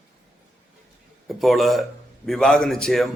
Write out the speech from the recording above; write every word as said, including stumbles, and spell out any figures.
ഇപ്പോൾ വിവാഹ നിശ്ചയം.